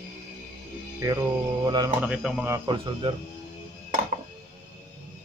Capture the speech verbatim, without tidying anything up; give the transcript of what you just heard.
Pero wala naman ako nakita mga cold solder.